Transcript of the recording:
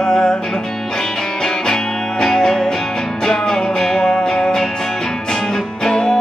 I don't want to.